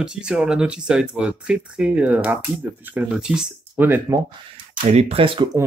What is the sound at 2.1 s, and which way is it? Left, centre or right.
Speech, right.